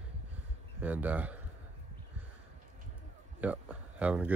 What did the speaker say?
And yeah, having a good